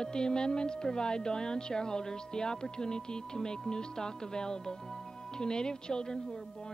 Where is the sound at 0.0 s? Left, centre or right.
Centre.